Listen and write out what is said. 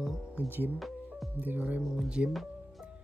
Nge-gym. Nanti sore mau nge-gym.